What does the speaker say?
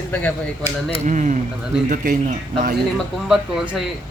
Na gyapon ikuan na ni. Nindot kay na. Maayo. Tapos ini magkumbat ko unsay.